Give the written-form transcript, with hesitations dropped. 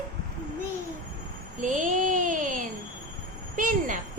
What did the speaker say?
Plane. Pen না।